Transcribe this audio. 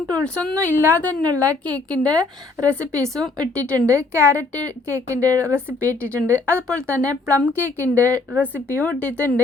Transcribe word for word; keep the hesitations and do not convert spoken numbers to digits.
ടൂൾസൊന്നും ഇല്ലാതെ തന്നെയുള്ള കേക്കിന്റെ റെസിപ്പീസും ഇട്ടിട്ടുണ്ട്. ക്യാരറ്റ് കേക്കിന്റെ റെസിപ്പി ഇട്ടിട്ടുണ്ട്. അതുപോലെ തന്നെ പ്ലം കേക്കിന്റെ റെസിപ്പിയും ഇട്ടിട്ടുണ്ട്.